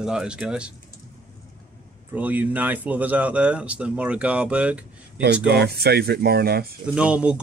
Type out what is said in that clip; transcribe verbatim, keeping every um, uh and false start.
That is, guys. For all you knife lovers out there, that's the Mora Garberg. It's got my favourite Mora knife. The normal.